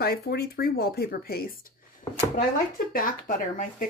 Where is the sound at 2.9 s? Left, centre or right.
Left.